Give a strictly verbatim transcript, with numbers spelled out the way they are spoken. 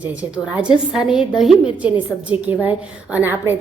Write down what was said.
જાય છે. તો રાજસ્થાની દહીં મિરચીની સબ્જી કહેવાય અને આપણે.